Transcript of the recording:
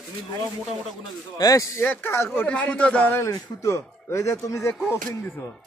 সুতো দেওয়া লাগলে সুতো, ওই যে তুমি যে ক্রসিং দিছো।